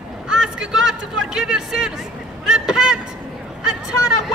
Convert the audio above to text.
Ask God to forgive your sins. Repent and turn away.